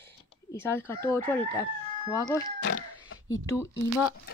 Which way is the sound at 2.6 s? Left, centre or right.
Left.